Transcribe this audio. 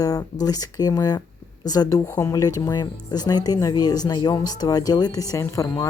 близькими за духом людьми, знайти нові знайомства, ділитися інформацією.